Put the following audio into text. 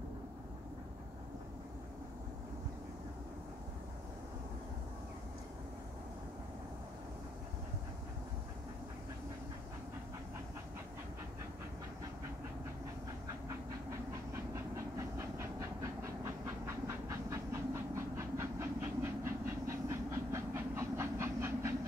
(no speech)